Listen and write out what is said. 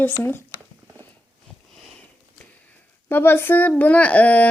Biliyorsunuz. Babası buna.